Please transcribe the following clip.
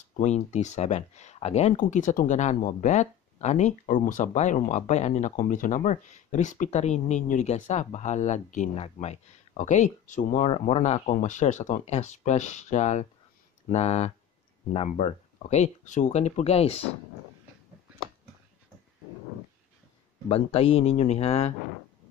27. Again, kung kinsa tong ganahan mo bet ani or mosabay or moabay ani na combination number, respetarin ninyo ni guys ha, bahala ginagmay. Okay, so more na akong ma-share sa atong special na number. Okay, so kani po guys, bantayin ninyo ni ha.